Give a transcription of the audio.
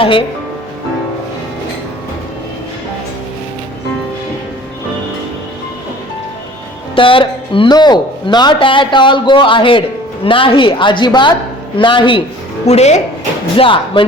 आहे. तर no, not at all, go ahead. नाही, अजिबात नाही, पुढे जा. म्हणजे.